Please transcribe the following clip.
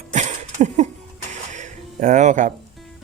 เอาครับ